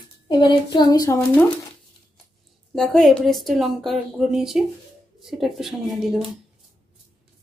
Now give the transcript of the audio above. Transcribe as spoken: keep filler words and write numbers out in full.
এবার একটু আমি সামান্য দেখো এভারেস্টের লঙ্কার গুঁড়ো নিয়েছি, সেটা একটু সামান্য দিয়ে দেবো।